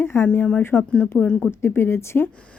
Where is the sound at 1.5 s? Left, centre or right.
Left.